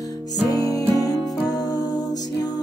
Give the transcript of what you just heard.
Seeing false.